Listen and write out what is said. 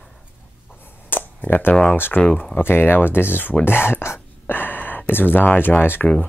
I got the wrong screw. Okay, this was the hard drive screw.